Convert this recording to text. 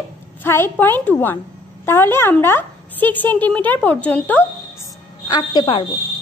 5.1। তাহলে আমরা 6 সেন্টিমিটার পর্যন্ত আঁকতে পারবো।